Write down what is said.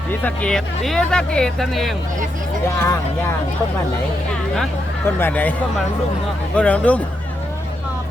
ศรีสะเกษศรีสะเกษนั่นเอง อย่าอ้างอย่าอ้างคนบ้านไหน นะ คนบ้านไหน คนมาดุ้งเนาะ คนหนองดุ้ง